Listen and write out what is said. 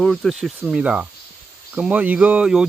좋을 듯 싶습니다. 그 뭐 이거.